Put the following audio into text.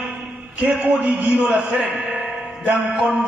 Ke ko di diinoo la fereŋ, daŋ